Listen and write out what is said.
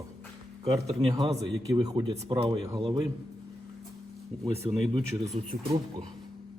Картерні гази, які виходять з правої голови, ось вони йдуть через оцю трубку.